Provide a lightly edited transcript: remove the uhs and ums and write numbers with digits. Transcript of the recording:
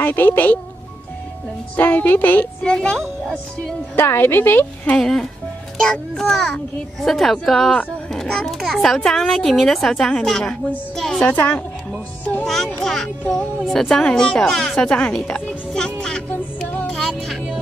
大髀髀，大髀髀，大髀髀，係啦。膝頭哥，係啦。手踭咧，見唔見得手踭喺邊啊？手踭，手踭喺呢度，手踭喺呢度。